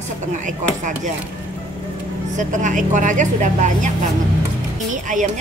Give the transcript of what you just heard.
Setengah ekor saja. Setengah ekor aja sudah banyak banget. Ini ayamnya.